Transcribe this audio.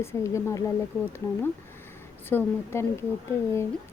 సరిగ్గా మాట్లాడలేకపోతున్నాను. సో మొత్తానికి అయితే.